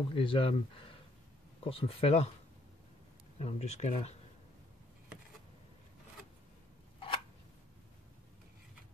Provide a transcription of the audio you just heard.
Is got some filler, and I'm just gonna